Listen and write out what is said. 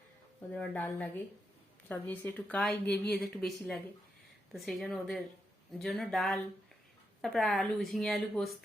ওদের আবার ডাল লাগে, সব জিনিসে একটু কাই গ্রেভি এদের একটু বেশি লাগে, তো সেই জন্য ওদের জন্য ডাল, তারপরে আলু, ঝিঙে আলু পোস্ত।